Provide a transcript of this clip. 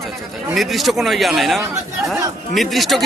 নির্দিষ্ট কোনো ইয়া নাই না? নির্দিষ্ট।